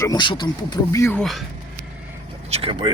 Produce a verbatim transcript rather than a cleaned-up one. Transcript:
Що там по пробігу? Так, чекай, бо я